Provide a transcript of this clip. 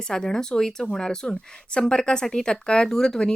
साधणं सोयीचं होणार असून संपर्कासाठी तत्काळ दूरध्वनी.